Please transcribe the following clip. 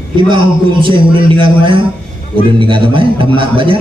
Kiban huköm Syekh ureueng tinggai seumayang? Ureueng tinggai seumayang tamat bak jaroe.